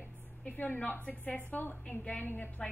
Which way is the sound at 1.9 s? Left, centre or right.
Left.